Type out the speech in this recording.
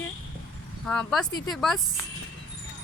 हां, बस तिथे बस.